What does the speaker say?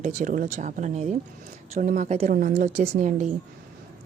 చెరువులో చేపలు అనేది. చూడండి, మాకైతే 200 వచ్చేసినాయండి.